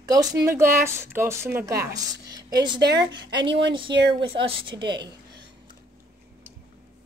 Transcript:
Ghost in the glass, ghost in the glass. Is there anyone here with us today?